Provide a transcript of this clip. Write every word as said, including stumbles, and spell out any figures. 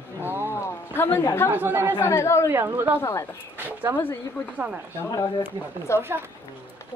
哦，他们他们从那边上来，绕了两路绕上来的，咱们是一步就上来了。走上。